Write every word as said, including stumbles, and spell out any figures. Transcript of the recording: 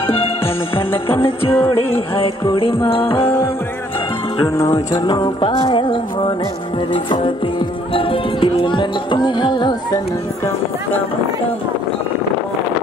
कन कन कन चूड़ी है कुड़ी माँ, रुनु झुनु पायल मोने मेरे जाती। दिल में तुम हेलो सनम कम कम कम।